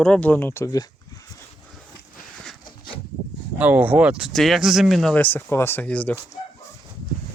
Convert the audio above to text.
Пороблено тобі. Ого, то ти як в зимі на лисих колесах їздив?